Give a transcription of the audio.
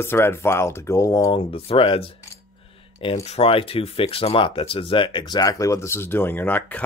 Thread file to go along the threads and try to fix them up. That's exactly what this is doing. You're not